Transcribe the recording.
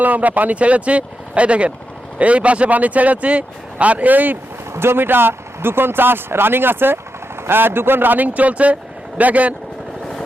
আমরা পানি ছেড়েছি। এই দেখেন, এই পাশে পানি ছেড়েছি। আর এই জমিটা দুকন চাষ রানিং আছে, দুকন রানিং চলছে। দেখেন।